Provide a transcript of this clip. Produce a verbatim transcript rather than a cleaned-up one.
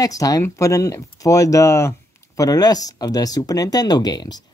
Next time for the for the for the rest of the Super Nintendo games.